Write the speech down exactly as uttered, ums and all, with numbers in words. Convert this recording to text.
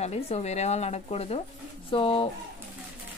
So వేరే వాళ్ళని అడగకూడదు. సో.